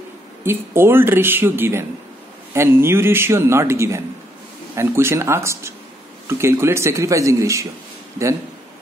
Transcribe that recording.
If old ratio given and new ratio not given and question asked to calculate sacrificing ratio, then